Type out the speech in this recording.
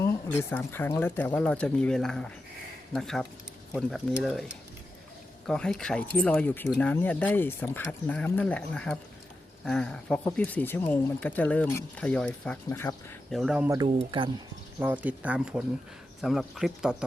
หรือ 3 ครั้งแล้วแต่ว่าเราจะมีเวลา นะครับ คนแบบนี้เลย ก็ให้ไข่ที่ลอยอยู่ผิวน้ำเนี่ยได้สัมผัสน้ำนั่นแหละนะครับ พอครบ 24 ชั่วโมงมันก็จะเริ่มทยอยฟักนะครับ เดี๋ยวเรามาดูกันรอติดตามผลสำหรับคลิปต่อๆ